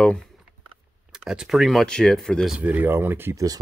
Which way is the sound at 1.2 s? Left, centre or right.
Centre.